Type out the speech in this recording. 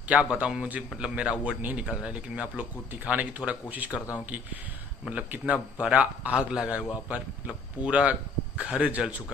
क्या बताऊं, मुझे मतलब मेरा वर्ड नहीं निकल रहा है, लेकिन मैं आप लोग को दिखाने की थोड़ा कोशिश करता हूँ कि मतलब कितना बड़ा आग लगा है वहाँ पर, मतलब पूरा घर जल चुका।